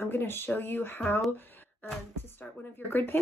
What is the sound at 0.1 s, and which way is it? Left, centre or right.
Speech, left.